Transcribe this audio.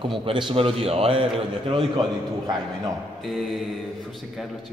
Comunque adesso ve lo dirò, ve lo dirò. Te lo ricordi tu, Jaime, no? E forse Carlo ci